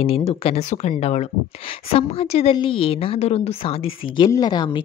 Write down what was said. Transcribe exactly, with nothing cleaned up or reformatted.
ಕನಸು ಕಂಡವಳು. ಸಮಾಜದಲ್ಲಿ ಏನಾದರೊಂದು ಸಾಧಿಸಿ ಎಲ್ಲರ.